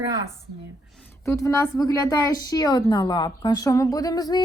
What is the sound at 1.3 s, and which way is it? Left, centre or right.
A woman's voice, centre.